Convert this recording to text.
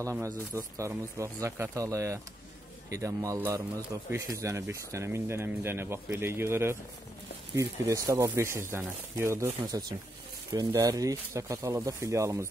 Salam əziz dostlarımız, bax Zaqatalaya gedən mallarımız, bax 500 dənə, 500 dənə, 1000 dənə, 1000 dənə bax belə yığırıq. Bir presdə bax 500 dənə yığdıq, məsəl üçün göndəririk. Zaqatalada filialımız.